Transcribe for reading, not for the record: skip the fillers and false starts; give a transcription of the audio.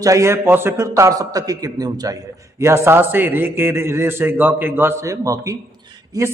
ऊंचाई है, प से फिर तार सप्तक की कितनी ऊंचाई है, या सा से रे के, रे से ग के, ग से म की। ये।